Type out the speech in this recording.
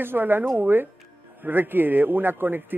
A la nube requiere una conectividad.